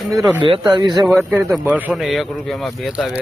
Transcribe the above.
મિત્રો, બેતા વિશે વાત કરીએ તો 201 રૂપિયામાં બેતા.